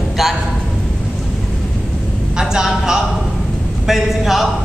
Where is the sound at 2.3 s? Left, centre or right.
Centre.